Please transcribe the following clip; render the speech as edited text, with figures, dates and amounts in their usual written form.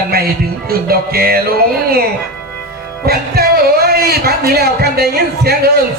ไม่ถึงตื่นดอกแก่ลง ขวัญเจ้าเอ้ย บัดนี้แล้วคันได้ยินเสียงเอิ้น